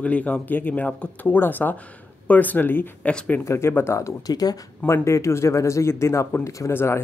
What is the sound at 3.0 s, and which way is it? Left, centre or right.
Speech, centre.